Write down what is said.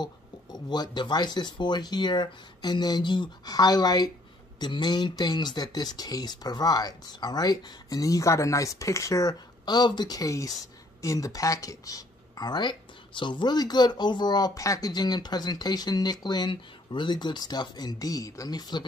What device is for here, and then you highlight the main things that this case provides. All right, and then you got a nice picture of the case in the package. All right, so really good overall packaging and presentation, Nicklin. Really good stuff indeed. Let me flip it.